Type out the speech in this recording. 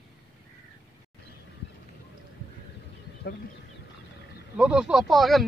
لو دوستو، آپاں آ گئے۔